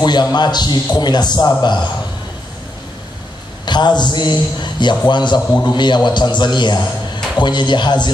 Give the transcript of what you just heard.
Ya Machi 17, kazi ya kuanza kuhudumia Watanzania kwenye jahazi.